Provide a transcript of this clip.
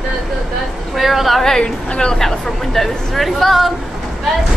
We're on our own. I'm going to look out the front window. This is really fun.